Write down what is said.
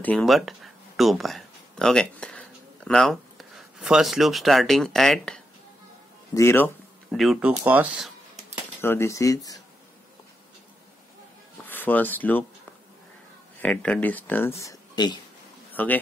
Nothing but 2 pi. Okay, now first loop starting at 0 due to cos, so this is first loop at a distance a. Okay.